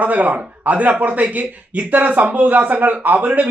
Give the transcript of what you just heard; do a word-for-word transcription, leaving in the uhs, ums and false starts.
ാണ്. അതിനപ്പുറത്തേക്ക് ഇത്തരം സംഭവവികാസങ്ങൾ അവരുടെ.